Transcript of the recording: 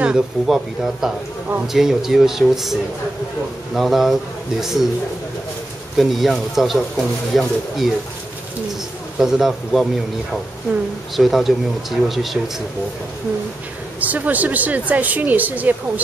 你的福报比他大，你今天有机会修持，然后他也是跟你一样有造下共一样的业，但是他福报没有你好，所以他就没有机会去修持佛法。师父是不是在虚拟世界碰？